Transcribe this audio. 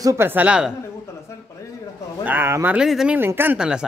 Súper salada. No le gusta la sal, para ella hubiera estado buena. A Marlene también le encantan las